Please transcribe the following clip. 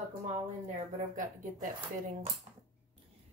Tuck them all in there, but I've got to get that fitting.